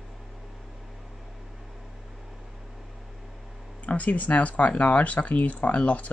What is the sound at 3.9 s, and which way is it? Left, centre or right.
Speech, left.